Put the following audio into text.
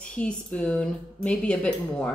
Teaspoon, maybe a bit more.